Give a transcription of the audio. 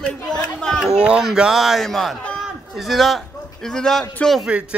One man. One guy, man. Is it that tough it